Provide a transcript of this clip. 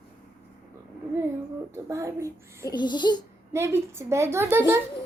Bu ne ya burada? Ben Ne bitti be? Dur dur dur.